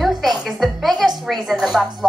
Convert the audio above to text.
You think is the biggest reason the Bucs